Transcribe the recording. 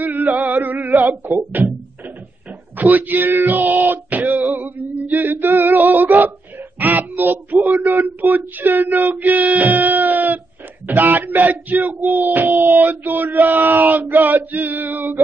나를 낳고 그 길로 평지 들어가 아무 푸는 부친에게 날 맺히고 돌아가지.